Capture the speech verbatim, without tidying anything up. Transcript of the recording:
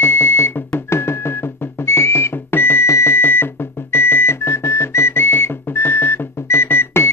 (no speech)